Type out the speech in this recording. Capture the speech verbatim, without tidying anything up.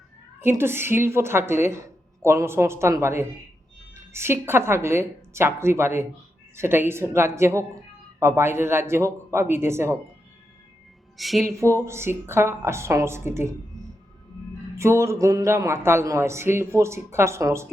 কিন্তু শিল্প থাকলে কর্মসংস্থান বাড়ে, শিক্ষা থাকলে চাকরি বাড়ে, সেটা এই রাজ্যে হোক বা বাইরের রাজ্যে হোক বা বিদেশে হোক। শিল্প, শিক্ষা আর সংস্কৃতি, চোর গুন্ডা মাতাল নয়, শিল্প, শিক্ষা, সংস্কৃতি।